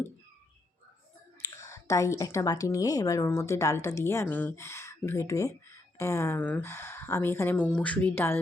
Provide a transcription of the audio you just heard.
তাই একটা বাটি নিয়ে এবার ওর মধ্যে ডালটা দিয়ে আমি ধুয়ে টুয়ে, আমি এখানে মুগ মুসুরির ডাল।